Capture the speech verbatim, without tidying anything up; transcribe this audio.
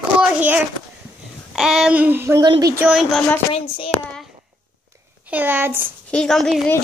Core here. Um, I'm going to be joined by my friend Sarah. Hey lads, she's going to be